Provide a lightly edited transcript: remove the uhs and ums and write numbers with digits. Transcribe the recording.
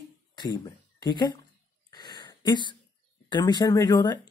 में, ठीक है। इस कमीशन में जो था।